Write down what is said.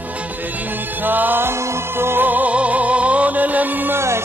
Notte d'incanto nel mezzo.